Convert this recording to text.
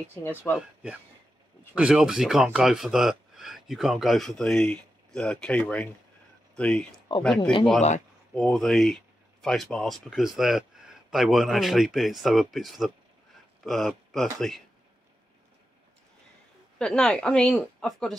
As well. Yeah, because you obviously can't go for the, you can't go for the key ring, the magnet one, or the face mask, because they weren't actually bits. They were bits for the birthday. But no, I mean, I've got to